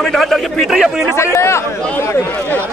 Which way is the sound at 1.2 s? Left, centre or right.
Left.